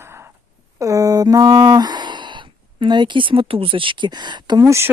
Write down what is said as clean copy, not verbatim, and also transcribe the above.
На якісь мотузочки, тому що.